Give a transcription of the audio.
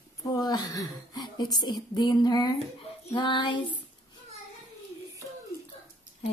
For let's eat dinner, guys.